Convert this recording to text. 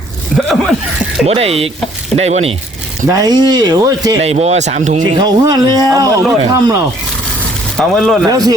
บ่ได้อีก ได้บ่นี่ ได้ โอ้ย เจ๊ ได้บ่สามถุง สิเข้าเฮือนแล้ว เอาหมดโลด มันค่ำแล้ว เอาหมดโลด เดี๋ยวสิ